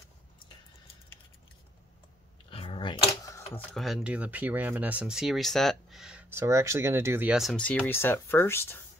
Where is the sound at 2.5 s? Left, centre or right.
Left.